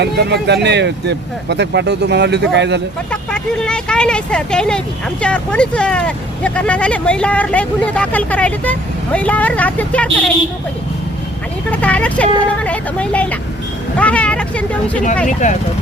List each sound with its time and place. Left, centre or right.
0.0 s speech: right
3.1 s speech: centre
11.7 s speech: centre
15.3 s speech: left